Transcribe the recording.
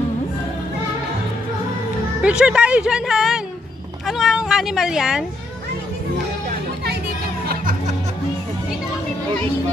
Picture tayo dyan, Han! Ano nga ang animal yan?